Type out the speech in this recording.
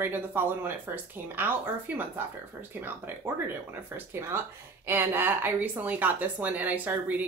Reign of the Fallen when it first came out, or a few months after it first came out, but I ordered it when it first came out. And I recently got this one and I started reading.